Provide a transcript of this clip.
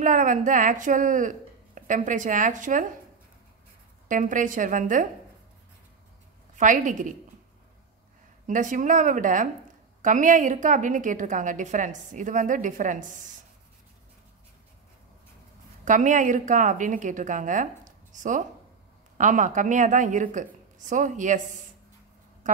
சிம்லாவில் வந்து actual temperature வந்து 5 degree. இந்த ஷிம்லாவை விட கம்மியாக இருக்கா அப்படின்னு கேட்டிருக்காங்க. டிஃப்ரென்ஸ், இது வந்து டிஃப்ரென்ஸ் கம்மியாக இருக்கா அப்படின்னு கேட்டிருக்காங்க. ஸோ ஆமாம், கம்மியாக தான் இருக்குது. So S.